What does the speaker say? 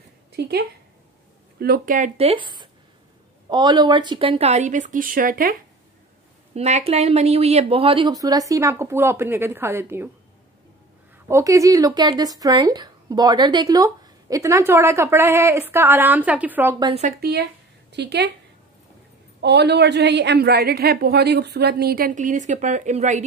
ठीक है। Look at this, all over chikankari पे इसकी शर्ट है, नेक लाइन बनी हुई है बहुत ही खूबसूरत सी। मैं आपको पूरा ओपन करके दिखा देती हूँ। Okay ji, look at this front border देख लो, इतना चौड़ा कपड़ा है इसका, आराम से आपकी फ्रॉक बन सकती है, ठीक है। ऑल ओवर जो है ये एम्ब्रॉयडर्ड है, बहुत ही खूबसूरत, neat and clean इसके ऊपर एम्ब्रॉयडरी।